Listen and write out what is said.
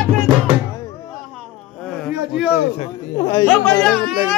جیو، جیو۔